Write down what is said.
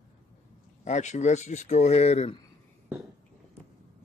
Actually, let's just go ahead and